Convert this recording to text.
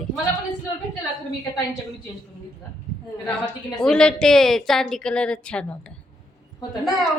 मला पण सिल्वर भेटलेला, खरं मी एका ताईंच्याकडून चेंज करून घेतला, कारण आम्हाला तिघींना same. उलट ते चांदी कलरच छान होता. होता का? नाही.